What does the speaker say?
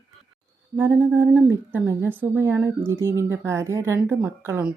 മരണകാരണം വ്യക്തമല്ല. സുമയാണ് ദിലീപിന്റെ ഭാര്യ. രണ്ട് മക്കളുണ്ട്.